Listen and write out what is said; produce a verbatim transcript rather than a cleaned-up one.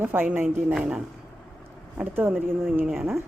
Five ninety nine ആണ്. അടുത്ത് വന്നിരിക്കുന്നത് ഇങ്ങനെയാണ്.